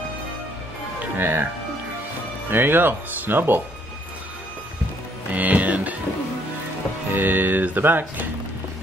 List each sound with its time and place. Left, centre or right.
1.1 s music: right
2.5 s speech: right
5.3 s music: right
7.2 s speech: right